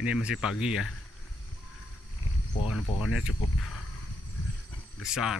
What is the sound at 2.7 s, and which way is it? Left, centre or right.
Speech, left.